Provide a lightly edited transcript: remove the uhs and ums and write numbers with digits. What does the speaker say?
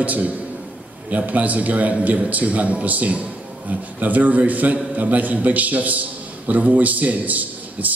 To. Our players will go out and give it 200%. They're very, very fit. They're making big shifts. But I've always said it's